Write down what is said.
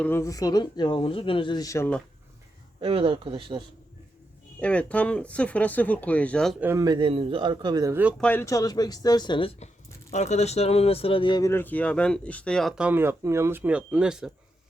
Sorunuzu sorun, cevabınızı döneceğiz inşallah. Evet arkadaşlar. Evet, tam sıfıra sıfır koyacağız ön bedenimizi, arka bedenimizi. Yok, paylı çalışmak isterseniz arkadaşlarımız mesela diyebilir ki ya ben işte ya hata mı yaptım, yanlış mı yaptım, neyse.